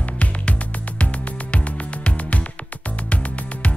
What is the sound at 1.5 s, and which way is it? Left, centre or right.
Music, left.